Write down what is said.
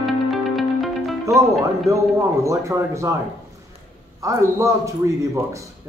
Hello, I'm Bill Wong with Electronic Design. I love to read ebooks.